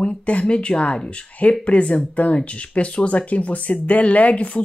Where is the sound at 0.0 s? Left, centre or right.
Left.